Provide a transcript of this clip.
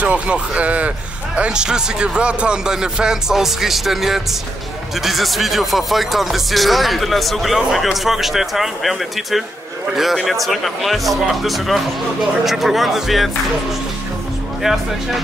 Auch noch einschlüssige Wörter an deine Fans ausrichten jetzt, die dieses Video verfolgt haben bis hierhin. Alhamdulillah ist so gelaufen, wie wir uns vorgestellt haben. Wir haben den Titel. Wir bringen den jetzt zurück nach Neuss und nach Düsseldorf. Für Triple One sind wir jetzt erster.